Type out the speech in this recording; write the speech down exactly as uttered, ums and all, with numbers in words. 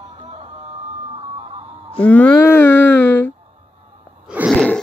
Moo.